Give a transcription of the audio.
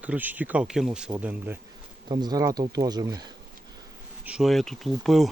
Коротше, тікав, кинувся один, блядь. Там з Гаратов теж, блядь. Що я тут лупив?